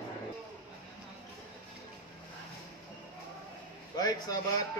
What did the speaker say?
Baik sahabat.